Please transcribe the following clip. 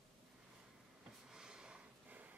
(no speech)